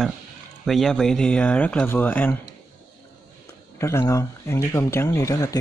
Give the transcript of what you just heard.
Về gia vị thì rất là vừa ăn, rất là ngon, ăn với cơm trắng thì rất là tuyệt.